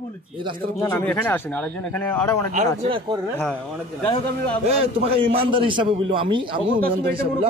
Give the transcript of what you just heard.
এই রাস্তাটা না, আমি এখানে আসিনি, আরেকজন এখানে, আরো অনেকজন আছে। করে না? হ্যাঁ, অনেকজন। যাই হোক, আমি তোমাকে ইমানদার হিসাবে বললাম, আমি ইমানদার হিসাবে বললাম।